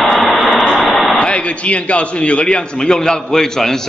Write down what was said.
还有一个经验告诉你，有个力量怎么用它都不会转，是